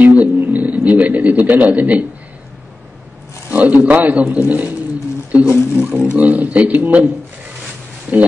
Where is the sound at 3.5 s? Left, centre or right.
Right.